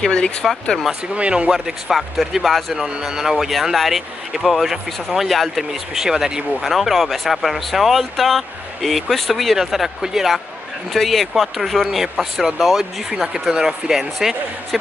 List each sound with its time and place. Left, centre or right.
0.1 s speech: centre
1.1 s speech: right
1.5 s speech: centre